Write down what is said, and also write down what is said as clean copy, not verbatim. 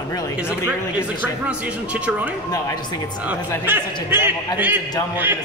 Really. Is the correct pronunciation Cicerone? No, I just think it's because I think it's such a dumb. I think it's a dumb organization.